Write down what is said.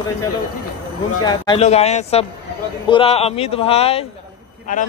चलो घूम के आए। भाई लोग आए हैं सब पूरा, अमित भाई और।